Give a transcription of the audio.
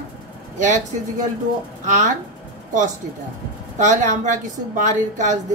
X is equal to R cos theta. তাহলে আমরা কিছু বাড়ির কাজ।